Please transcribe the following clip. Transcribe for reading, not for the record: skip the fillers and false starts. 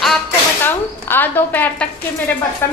आपको बताऊं, आज दोपहर तक के मेरे बर्तन।